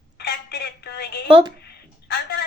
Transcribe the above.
Takdir ettim Ege'yi. Hop.